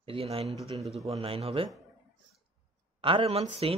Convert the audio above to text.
এদিকে 9 into 10 to the power 9 হবে। আর এর মান সেম।